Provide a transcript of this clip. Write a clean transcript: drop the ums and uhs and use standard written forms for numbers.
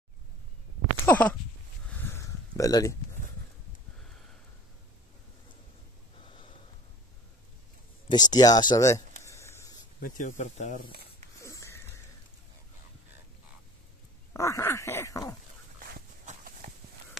Bella lì. Bestiasa, beh. Mettilo per terra.